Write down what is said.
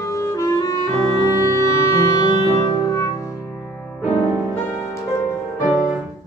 (no speech)